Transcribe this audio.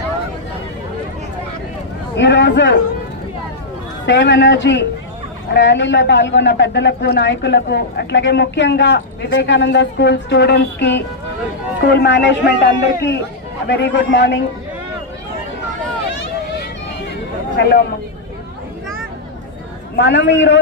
ఈరోజు save energy ర్యాలీలో పాల్గొన్న పెద్దలకు, నాయకులకు, అట్లాగే ముఖ్యంగా వివేకానంద స్కూల్ స్టూడెంట్స్ కి, స్కూల్ మేనేజ్మెంట్ అందరికీ very good morning. Hello అమ్మ. మనం ఈరోజు